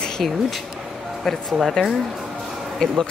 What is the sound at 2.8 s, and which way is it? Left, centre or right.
Speech, centre.